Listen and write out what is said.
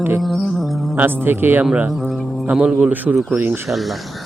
আজ থেকেই আমরা আমলগুলো শুরু করি ইনশাল্লাহ।